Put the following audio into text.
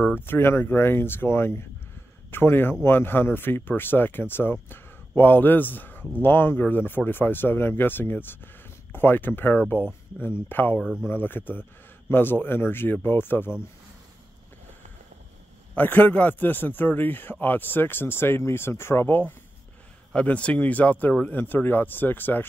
300 grains going 2100 feet per second. So while it is longer than a 45-70, I'm guessing it's quite comparable in power when I look at the muzzle energy of both of them. I could have got this in 30-06 and saved me some trouble. I've been seeing these out there in 30-06.